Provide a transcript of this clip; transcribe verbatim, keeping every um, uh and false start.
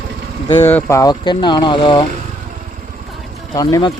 ഇത് പാവക്കന്നാണോ അതോ തണ്ണിമത്തൻ?